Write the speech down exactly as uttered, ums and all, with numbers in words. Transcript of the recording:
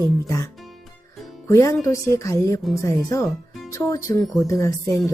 입니다. 고양도시관리공사에서 초중고등학생.